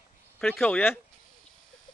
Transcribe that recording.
Pretty cool, yeah?